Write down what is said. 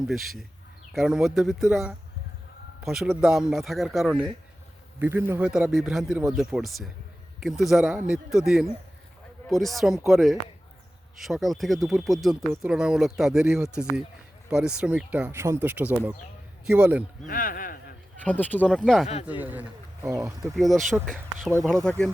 বেশি, কারণ মধ্যবিত্তরা ফসলের দাম না থাকার কারণে বিভিন্নভাবে তারা বিভ্রান্তির মধ্যে পড়ছে। কিন্তু যারা নিত্যদিন পরিশ্রম করে সকাল থেকে দুপুর পর্যন্ত, তুলনামূলক তাদেরই হচ্ছে যে পারিশ্রমিকটা সন্তুষ্টজনক। কি বলেন, সন্তুষ্টজনক না? ও তো প্রিয় দর্শক, সবাই ভালো থাকেন।